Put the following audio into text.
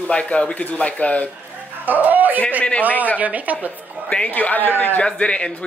We could do like a 10-minute makeup. Your makeup looks gorgeous. Thank you. I literally just did it and we